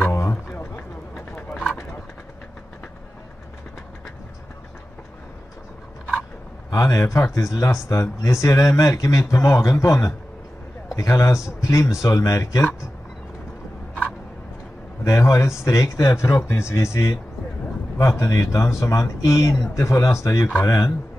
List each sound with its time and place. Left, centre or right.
0.1 s a sound: left
1.1 s bird: centre
6.7 s speech: left
15.0 s speech: left
20.6 s speech: left